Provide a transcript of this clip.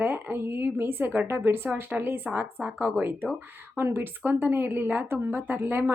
ಈ ಮೀಸೆ ಗಡ್ಡ ಬಿಡಿಸೋ ಅಷ್ಟರಲ್ಲಿ ಸಾಕು ಸಾಕಾಗೋಯಿತು. ಅವ್ನು ಬಿಡಿಸ್ಕೊತಾನೆ ಇರಲಿಲ್ಲ, ತುಂಬ ತರಲೆ.